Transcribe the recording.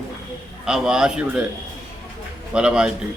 ആ വാശിയുടെ ഫലമായിട്ട്.